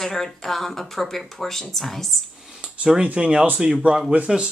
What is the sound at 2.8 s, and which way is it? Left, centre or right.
Speech, right.